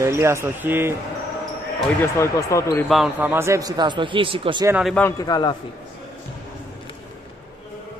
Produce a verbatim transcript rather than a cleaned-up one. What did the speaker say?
Τελεία αστοχή. Ο ίδιος το εικοστό του rebound θα μαζέψει, θα αστοχήσει, είκοσι ένα rebound και καλάθι.